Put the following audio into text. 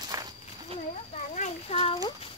Mấy cái này sao?